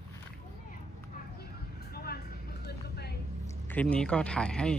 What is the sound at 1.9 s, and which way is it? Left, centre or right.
Vehicle, left.